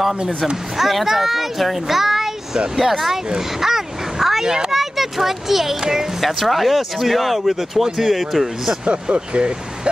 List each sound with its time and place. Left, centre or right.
0.7 s speech: centre
3.3 s a sound: centre
4.6 s a child's voice: centre
9.1 s speech: right